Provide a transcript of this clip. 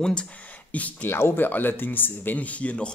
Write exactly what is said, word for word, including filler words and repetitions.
Ich glaube allerdings, wenn hier noch